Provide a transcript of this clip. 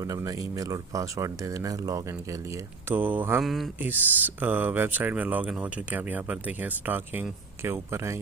अपना ईमेल और पासवर्ड दे देना है लॉगिन के लिए। तो हम इस वेबसाइट में लॉगिन हो चुके हैं। अब यहाँ पर देखें स्टॉकिंग के ऊपर हैं।